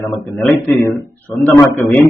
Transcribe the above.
நமக்கு நிலைத்து சொந்தமாக்க வேண்டும்.